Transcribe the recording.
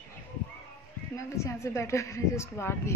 मैं बस यहाँ से बैठे बैठे जस्ट बाहर देख।